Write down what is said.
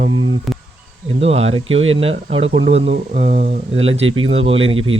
എന്തോ ആരൊക്കെയോ എന്നെ അവിടെ കൊണ്ടുവന്നു ഇതെല്ലാം ചെയ്യിപ്പിക്കുന്നത് പോലെ എനിക്ക് ഫീൽ.